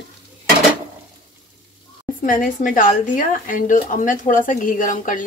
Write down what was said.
मैंने इसमें डाल दिया एंड अब मैं थोड़ा सा घी गरम कर।